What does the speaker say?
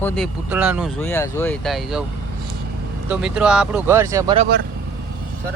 બધી પૂતળાનું જોયા જોઈ થાય જવું. તો મિત્રો, આ આપણું ઘર છે, બરાબર.